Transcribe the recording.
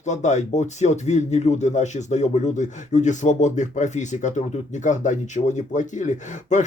Складають, бо ці от вільні люди, наші знайомі люди, люди свободных профессий, которые тут никогда ничего не платили.